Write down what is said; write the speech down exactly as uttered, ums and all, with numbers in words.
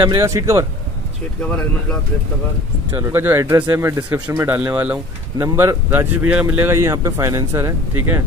क्या मिलेगा? Seat cover, Seat cover, helmet lock, grip cover. चलो, का जो एड्रेस है मैं डिस्क्रिप्शन में डालने वाला हूँ। नंबर राजेश भैया का मिलेगा, ये यहाँ पे फाइनेंसर है, ठीक है।